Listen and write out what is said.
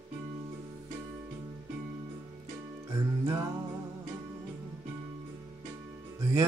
And now the